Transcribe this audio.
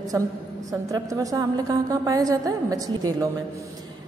संतृप्त वसा अम्ल कहाँ कहाँ पाया जाता है? मछली तेलों में।